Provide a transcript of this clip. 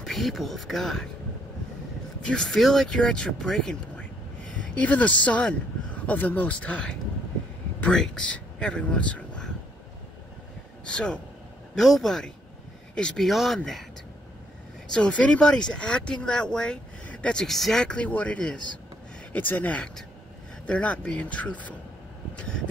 People of God, if you feel like you're at your breaking point, even the Son of the Most High breaks every once in a while. So, nobody is beyond that. So if anybody's acting that way, that's exactly what it is. It's an act. They're not being truthful.